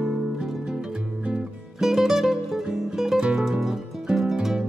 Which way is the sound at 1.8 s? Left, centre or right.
Centre.